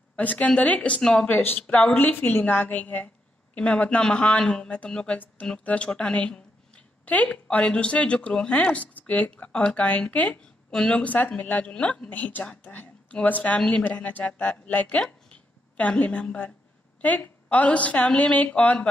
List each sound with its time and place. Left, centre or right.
0.1 s a woman's voice: left
10.7 s speech: centre
11.2 s a woman's voice: left